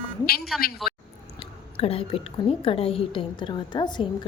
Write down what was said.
Incoming voice. కడాయి పెట్టుకుని, కడాయి heat అయిన తర్వాత సేమ్.